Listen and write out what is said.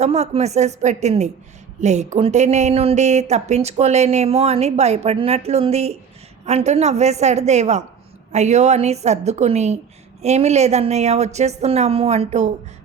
మాకు మెసేజ్ పెట్టింది. లేకుంటే నేనుండి తప్పించుకోలేనేమో అని భయపడినట్లుంది అంటూ నవ్వేశాడు దేవా. అయ్యో అని సర్దుకుని, ఏమీ లేదన్నయ్య వచ్చేస్తున్నాము అంటూ.